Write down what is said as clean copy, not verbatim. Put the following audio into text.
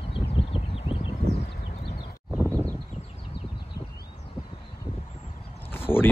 40.